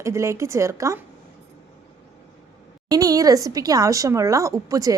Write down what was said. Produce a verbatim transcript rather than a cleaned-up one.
ഇതിലേക്ക് ചേർക്കാം. ഇനി ഈ റെസിപ്പിക്ക് ആവശ്യമുള്ള ഉപ്പ് ചേർക്കാം.